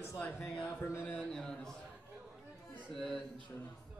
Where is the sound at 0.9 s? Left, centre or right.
Left.